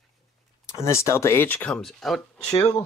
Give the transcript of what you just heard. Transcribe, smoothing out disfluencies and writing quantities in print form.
And this delta H comes out to